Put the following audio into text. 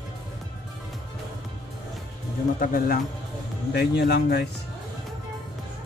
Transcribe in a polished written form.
Medyo matagal lang. Hintayin nyo lang guys.